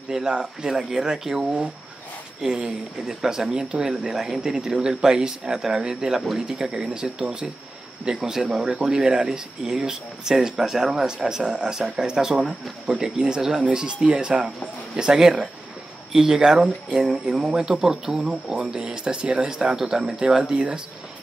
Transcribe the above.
De la guerra que hubo, el desplazamiento de la gente del interior del país a través de la política que había en ese entonces de conservadores con liberales, y ellos se desplazaron hacia acá, a esta zona, porque aquí en esta zona no existía esa guerra. Y llegaron en un momento oportuno donde estas tierras estaban totalmente baldidas.